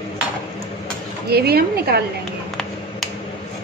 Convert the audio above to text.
ये भी हम निकाल लेंगे।